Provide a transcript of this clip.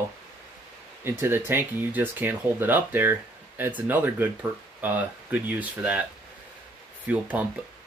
into the tank and you just can't hold it up there, that's another good use for that fuel pump.